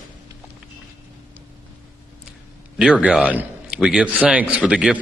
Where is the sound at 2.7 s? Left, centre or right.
Centre.